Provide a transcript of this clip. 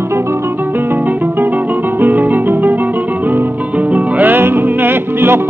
En estilo.